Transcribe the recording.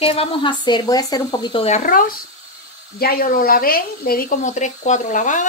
¿Qué vamos a hacer? Voy a hacer un poquito de arroz. Ya yo lo lavé, le di como 3, 4 lavadas.